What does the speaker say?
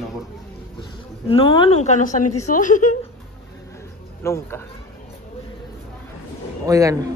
No, nunca nos sanitizó. Nunca. Oigan.